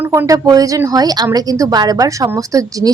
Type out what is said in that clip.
কোনটা প্রয়োজন হয় আমরা কিন্তু বারবার সমস্ত জিনিস।